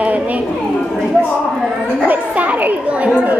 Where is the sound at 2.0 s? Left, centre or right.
Right.